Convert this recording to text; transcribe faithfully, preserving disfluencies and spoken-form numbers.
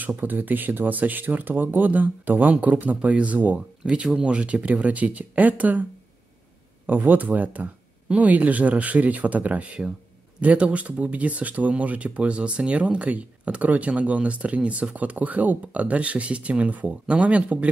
По две тысячи двадцать четвёртого года, то вам крупно повезло, ведь вы можете превратить это вот в это, ну или же расширить фотографию. Для того, чтобы убедиться, что вы можете пользоваться нейронкой, откройте на главной странице вкладку Help, а дальше System Info. На момент публикации